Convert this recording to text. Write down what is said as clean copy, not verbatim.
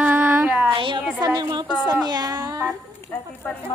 Ayo pesan yang mau pesan ya. Tipe.